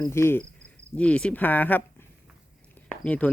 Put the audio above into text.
ที่ 25 ครับ มิถุ